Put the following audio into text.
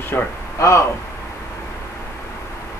Short. Oh.